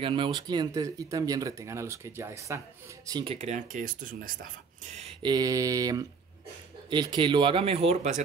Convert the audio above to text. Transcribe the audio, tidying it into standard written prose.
Nuevos clientes y también retengan a los que ya están, sin que crean que esto es una estafa. El que lo haga mejor va a ser